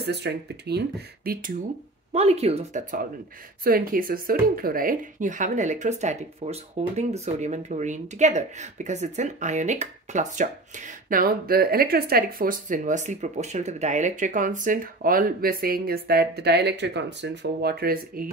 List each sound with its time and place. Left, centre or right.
0.0 s speech: right
2.1 s speech: right